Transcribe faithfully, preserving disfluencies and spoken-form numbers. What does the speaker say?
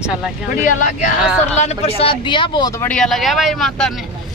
अच्छा लगा, बढ़िया लग गया। सरला ने प्रसाद दिया, बहुत बढ़िया लगा भाई माता ने।